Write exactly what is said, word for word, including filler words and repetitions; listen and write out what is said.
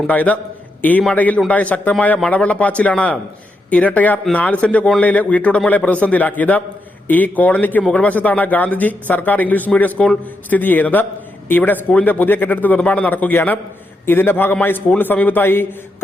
ഉണ്ടായത്. ഈ മഴയിൽ ഉണ്ടായ ശക്തമായ മഴവെള്ളപ്പാച്ചിലാണ് ഇരട്ടയാർ നാല് സെന്റ് കോളനിയിലെ വീട്ടുടമകളെ പ്രതിസന്ധിയിലാക്കിയത്. ഈ കോളനിക്ക് മുകൾ വശത്താണ് ഗാന്ധിജി സർക്കാർ English medium school സ്ഥിതി ചെയ്യുന്നത്. ഇവിടെ സ്കൂളിന്റെ പുതിയ കെട്ടിടത്തിൽ നിർമ്മാണം നടക്കുകയാണ്. ഇതിന്റെ ഭാഗമായി സ്കൂളിന് സമീപത്തായി.